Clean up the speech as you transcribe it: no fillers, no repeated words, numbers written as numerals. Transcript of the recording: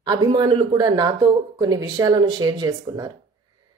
అభిమానులు కూడా నాతో కొన్ని విషయాలను షేర్ చేసుకున్నారు.